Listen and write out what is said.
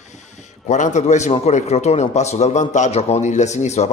42esimo ancora il Crotone a un passo dal vantaggio con il sinistro da